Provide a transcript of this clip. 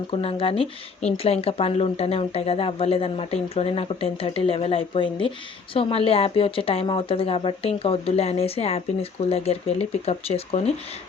అనుకున్నాం కానీ ఇంట్లో ఇంకా పనులు ఉంటూనే ఉంటాయి కదా, అవ్వలేదన్నమాట. ఇంట్లోనే నాకు 10:30 లెవెల్ అయిపోయింది. సో మళ్ళీ హ్యాపీ వచ్చే టైం అవుతుంది కాబట్టి ఇంకా వద్దులే అనేసి హ్యాపీని స్కూల్ దగ్గరికి వెళ్ళి పికప్ చేసుకొని.